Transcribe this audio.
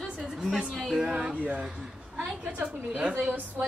Siwezi Mimi kufanya hivyo. sikupeangi haki. Ai, kiacha kuniuliza hiyo swali.